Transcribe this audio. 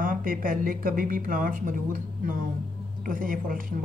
पे पहले कभी भी प्लांट्स मौजूद ना हो, तो उसे एफॉरेस्टेशन।